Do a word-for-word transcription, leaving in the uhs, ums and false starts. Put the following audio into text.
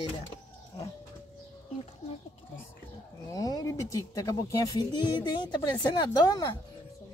Hum, Bibitico, tá com a boquinha fedida, hein? Tá parecendo a dona.